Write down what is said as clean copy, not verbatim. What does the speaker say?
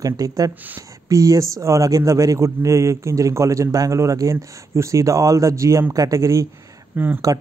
Can take that. PS, or again the very good engineering college in Bangalore. Again you see the all the GM category cut.